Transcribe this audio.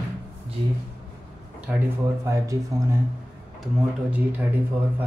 G34 5G phone है। तो मोटो G34।